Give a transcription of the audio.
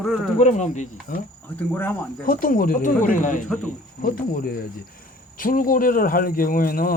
허튼 고래만 하면 되지. 허튼 고래 하면 안 돼. 허튼 고래를 허튼 고래를 해야지. 놔야지. 허튼 고래 해야지. 줄고래를 할 경우에는.